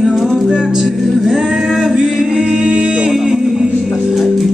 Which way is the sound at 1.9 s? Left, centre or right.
Centre.